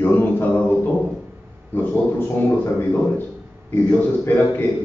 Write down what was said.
Dios nos ha dado todo. Nosotros somos los servidores. Y Dios espera que